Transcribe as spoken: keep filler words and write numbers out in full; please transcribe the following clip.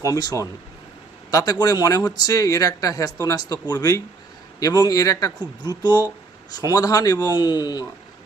Commission, তাতে করে মনে হচ্ছে এর একটা হ্যস্ত ন্যস্ত করবেই এবং এর একটা খুব দ্রুত সমাধান এবং।